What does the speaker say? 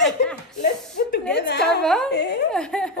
Let's put together. Let's cover.